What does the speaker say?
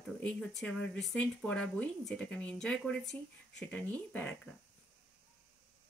তো এই হচ্ছে আমার রিসেন্ট পড়া বই, যেটাকে আমি এনজয় করেছি, সেটা নিয়ে প্যারাগ্রাফ।